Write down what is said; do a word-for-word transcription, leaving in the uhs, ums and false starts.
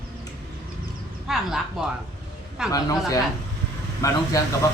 ทางหลักบ่ทาง บ้านน้องแสง บ้านน้องแสงกับ